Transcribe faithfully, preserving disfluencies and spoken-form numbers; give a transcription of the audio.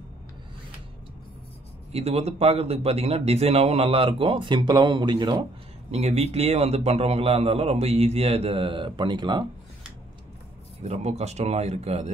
இது வந்து பார்க்குறதுக்கு பார்த்தீங்கன்னா டிசைனாகவும் நல்லாயிருக்கும், சிம்பிளாகவும் முடிஞ்சிடும். நீங்கள் வீட்லேயே வந்து பண்ணுறவங்களா இருந்தாலும் ரொம்ப ஈஸியாக இதை பண்ணிக்கலாம். இது ரொம்ப கஷ்டம்லாம் இருக்காது.